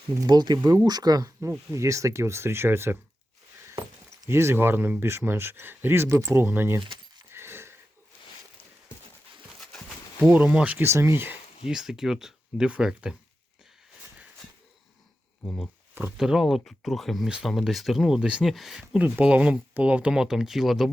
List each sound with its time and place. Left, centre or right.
0.3 s speech: right
1.4 s speech: right
4.3 s speech: right
7.3 s dog: right
9.6 s horse: centre
10.2 s speech: centre
10.8 s speech: right
11.7 s speech: centre
15.4 s speech: left
16.1 s speech: centre